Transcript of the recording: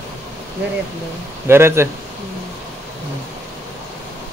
घरातलं. घराचं.